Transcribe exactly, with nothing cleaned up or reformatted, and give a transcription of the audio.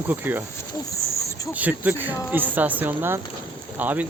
Kokuyor. Of, çok Çıktık kötü ya. İstasyondan. Abi.